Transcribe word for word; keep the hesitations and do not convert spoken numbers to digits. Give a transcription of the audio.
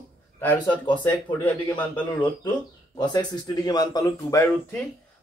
তাৰপিছত কচেক forty five degree মান পালোঁ root two cosec sixty degree মান পালোঁ two by root three.